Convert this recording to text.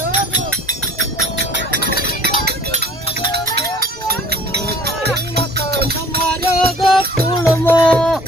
તમારા ગોકુળમાં.